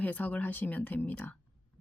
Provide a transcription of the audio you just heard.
해석을 하시면 됩니다.